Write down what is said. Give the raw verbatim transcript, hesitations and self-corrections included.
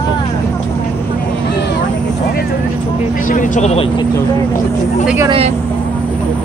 시그니처가 뭐가 있겠죠. 대결해.